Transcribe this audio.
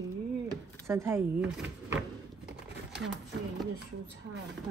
鱼，酸菜鱼。这一个蔬菜。